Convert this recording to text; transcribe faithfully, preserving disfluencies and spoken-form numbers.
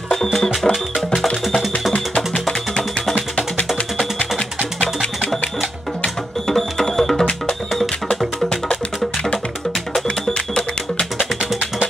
(no speech)